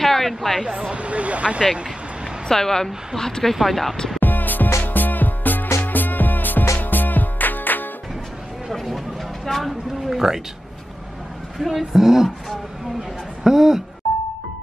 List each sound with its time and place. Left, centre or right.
0.0 s a sound: centre
0.9 s speech: right
2.4 s a woman's voice: centre
3.5 s speech: centre
4.2 s music: left
8.7 s a sound: centre
10.1 s speech: centre
11.7 s speech: centre
13.4 s speech: centre